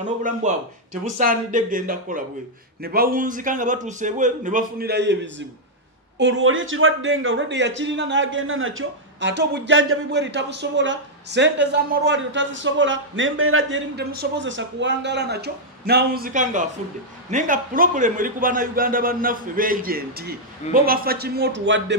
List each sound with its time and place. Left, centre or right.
0.4 s a man's voice: right